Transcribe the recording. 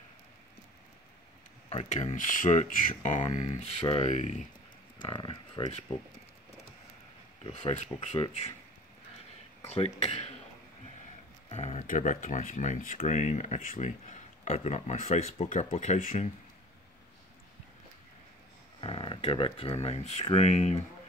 I can search on, say, Facebook, do a Facebook search, click, go back to my main screen, actually open up my Facebook application, go back to the main screen.